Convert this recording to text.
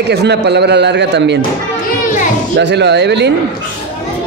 Que es una palabra larga también. Dáselo a Evelyn.